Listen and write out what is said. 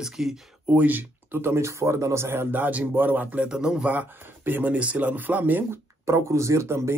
Que hoje, totalmente fora da nossa realidade, embora o atleta não vá permanecer lá no Flamengo, para o Cruzeiro também.